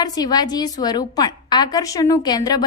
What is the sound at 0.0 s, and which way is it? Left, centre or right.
A woman's voice, centre.